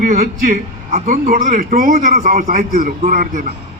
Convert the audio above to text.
ಹಚ್ಚಿ ಅದೊಂದು ಹೊಡೆದ್ರೆ ಎಷ್ಟೋ ಜನ ಸಾಯ್ತಿದ್ರು, ನೂರಾರು ಜನ.